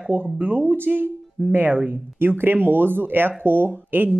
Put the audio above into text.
Cor Bloody Mary. E o cremoso é a cor.